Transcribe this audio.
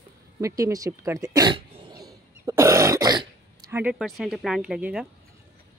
मिट्टी में शिफ्ट कर दे। 100% प्लांट लगेगा।